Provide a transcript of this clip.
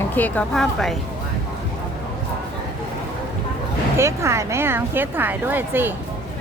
เคก็พาไป เค้กถ่ายไหมอ่ะเคสถ่ายด้วยสิ